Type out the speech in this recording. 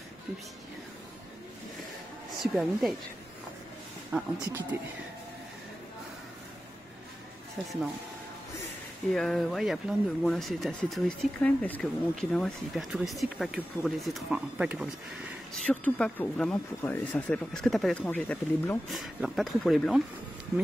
Pepsi. Super vintage. Ah, antiquité. Ça, c'est marrant. Et ouais, il y a plein de... Bon, là, c'est assez touristique quand même, parce que bon, Okinawa, c'est hyper touristique, pas que pour les étrangers, pas que pour les... Surtout pas pour, vraiment pour... Ça dépend, parce que t'as pas d'étrangers, t'as pas les blancs. Alors, pas trop pour les blancs, mais...